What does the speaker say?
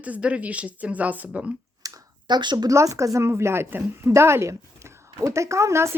Здоровіше з цим засобом. Так що, будь ласка, замовляйте. Далі. Отака в нас.